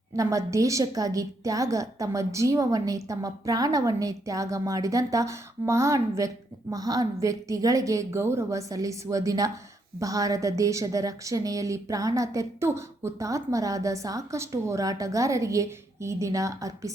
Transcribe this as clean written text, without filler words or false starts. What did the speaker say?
ನಮ್ಮ ದೇಶಕ್ಕಾಗಿ ತ್ಯಾಗ, ತಮ್ಮ ಜೀವವನ್ನೇ, ತಮ್ಮ ಪ್ರಾಣವನ್ನೇ ತ್ಯಾಗ ಮಾಡಿದಂಥ ಮಹಾನ್ ವ್ಯಕ್ತಿಗಳಿಗೆ ಗೌರವ ಸಲ್ಲಿಸುವ ದಿನ. ಭಾರತ ದೇಶದ ರಕ್ಷಣೆಯಲ್ಲಿ ಪ್ರಾಣ ತೆತ್ತು ಹುತಾತ್ಮರಾದ ಸಾಕಷ್ಟು ಹೋರಾಟಗಾರರಿಗೆ ಈ ದಿನ.